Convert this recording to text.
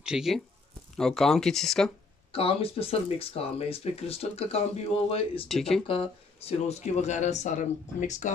ठीक है। और काम किस चीज़ का? काम इस पे सर मिक्स काम है, इस पे क्रिस्टल का काम भी हुआ हुआ है, इस पे का सिरोस्की वगैरह सारा मिक्स काम।